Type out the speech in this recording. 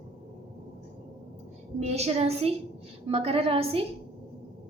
మేషరాశి, మకర రాశి.